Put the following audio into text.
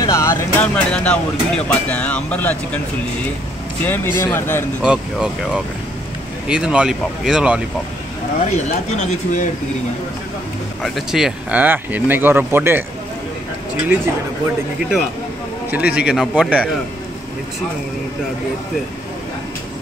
ரெண்டு நாள் முன்னாடி தான்டா ஒரு வீடியோ பார்த்தேன், அம்பர்லா சிக்கன் சொல்லி. சேம் இதே மாதிரி தான் இருந்தது. Okay okay okay. இது லாலிபாப், இது லாலிபாப். வர வர எல்லாத்தையும் நகைச்சுவையாக எடுத்துக்கிறீங்க. அடிச்சி என்னைக்கு ஒரு போட்டு சில்லி சிக்கனை போட்டு இங்கே கிட்ட வா. சில்லி சிக்கனை போட்டு மிக்சிங் ஒன்று விட்டு அப்படி எடுத்து.